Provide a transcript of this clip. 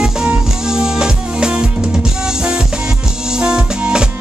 (no speech)